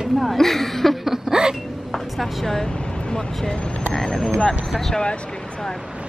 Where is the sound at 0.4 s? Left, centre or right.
Centre.